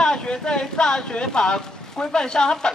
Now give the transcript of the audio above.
大学在大学法规范下，它本。